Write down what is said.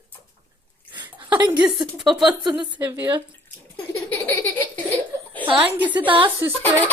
Hangisi babasını seviyor? Hangisi daha süslü?